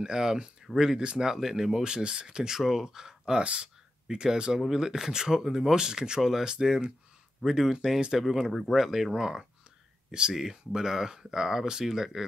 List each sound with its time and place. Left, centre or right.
0.0 s speech: centre